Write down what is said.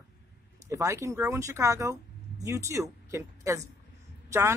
If I can grow in Chicago, you too can, as John.